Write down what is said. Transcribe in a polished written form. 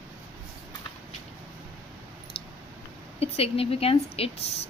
Its significance, it's